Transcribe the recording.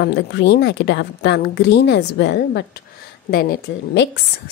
From the green, I could have done green as well, but then it will mix.